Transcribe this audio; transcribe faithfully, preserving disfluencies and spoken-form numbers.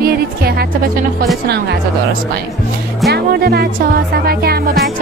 بیارید که حتی بتونه خودتون هم غذا درست کنید. در مورد بچه ها، سفر کردن با بچه.